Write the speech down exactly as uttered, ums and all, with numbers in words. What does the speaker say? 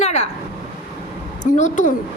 আপনারা নতুন।